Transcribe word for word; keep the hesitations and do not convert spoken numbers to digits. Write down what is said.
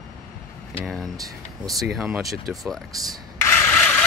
And we'll see how much it deflects.